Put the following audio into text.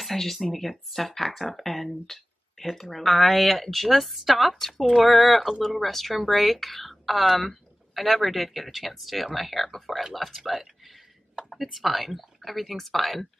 I just need to get stuff packed up and hit the road. I just stopped for a little restroom break. I never did get a chance to do my hair before I left, but it's fine. Everything's fine.